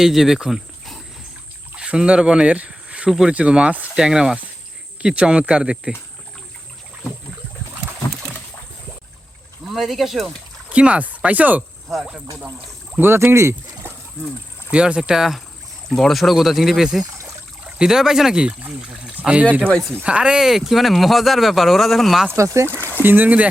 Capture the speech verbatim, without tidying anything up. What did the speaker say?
এই যে দেখুন সুন্দরবনের সুপরিচিত মাছ ট্যাংরা মাছ, কি চমৎকার দেখতে। এদিকে এসো। কি মাছ পাইছো? হ্যাঁ, একটা গোদা মাছ। গোদা চিংড়ি। ভিউয়ার্স, একটা বড় সড়ো গোদা চিংড়ি পেয়েছে। হৃদয় পাইছো নাকি? আমি একটা পাইছি। আরে কি মানে মজার ব্যাপার, ওরা যখন মাছ পাচ্ছে তিনজন কিন্তু।